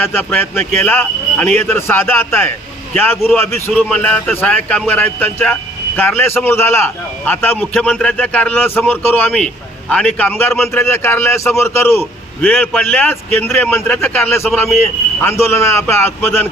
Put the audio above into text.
प्रयत्न केला. आणि हे तर साधा आता आहे, क्या गुरु अभि सुरू म्हणला तर सहाय्यक कामगार आयुक्तांच्या कार्यालयासमोर झाला. आता मुख्यमंत्र्यांच्या कार्यालयासमोर करू आम्ही आणि कामगार मंत्र्याच्या कार्यालयासमोर करू. वेळ पडल्यास केंद्रीय मंत्र्याच्या कार्यालयासमोर आम्ही आंदोलन, आत्मदहन.